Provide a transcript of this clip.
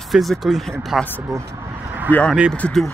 Physically impossible. We are unable to do